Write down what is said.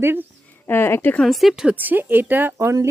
একটা কনসেপ্ট হচ্ছে এটা অনলি।